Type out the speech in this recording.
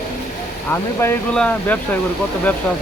আমি ভাই এগুলা ব্যবসা করি, কত ব্যবসা।